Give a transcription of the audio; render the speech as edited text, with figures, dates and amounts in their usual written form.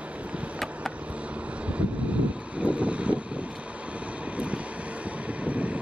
(no speech)